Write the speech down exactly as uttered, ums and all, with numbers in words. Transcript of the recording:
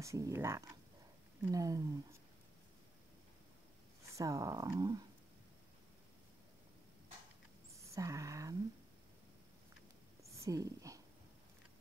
สี่หลัก หนึ่ง สอง สาม สี่